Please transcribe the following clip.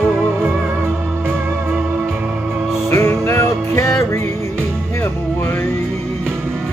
Soon they'll carry him away.